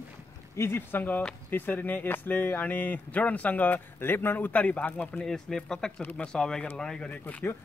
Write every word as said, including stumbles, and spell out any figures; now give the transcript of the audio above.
इजिप्टसँग, त्यसरी नै यसले अनि जोर्डनसँग, लेबनन उत्तरी भागमा पनि यसले प्रत्यक्ष रूपमा सहभागी गरेर लडाइँ गरेको थियो।